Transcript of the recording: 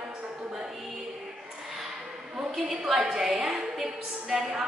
Satu bait. Mungkin itu aja ya tips dari aku.